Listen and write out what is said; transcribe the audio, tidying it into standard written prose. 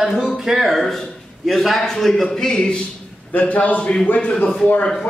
And who cares is actually the piece that tells me which of the four